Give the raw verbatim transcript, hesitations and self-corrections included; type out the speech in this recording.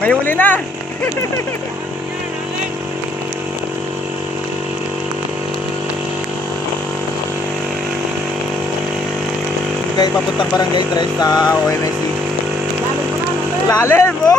May huli na! Kay papuntang Barangay tres sa O M S C. Lalim, oh!